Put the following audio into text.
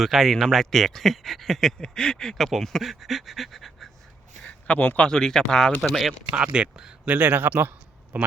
ใกล้นี่น้ำลายแตก ครับผม ครับผมก็สวัสดีจะพาเพื่อนๆมาอัปเดตเรื่อยๆนะครับเนาะประมาณ